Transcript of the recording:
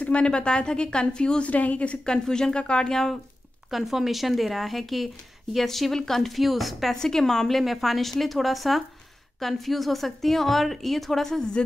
मैंने बताया था कि कंफ्यूज रहेंगी, किसी कंफ्यूजन का कार्ड यहाँ कंफर्मेशन दे रहा है कि yes she will confuse, पैसे के मामले में फाइनेंशियली थोड़ा सा कंफ्यूज हो सकती हैं और ये थोड़ा सा।